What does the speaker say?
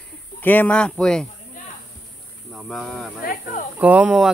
¿Qué más, pues? No me van a ganar ustedes. ¿Cómo va?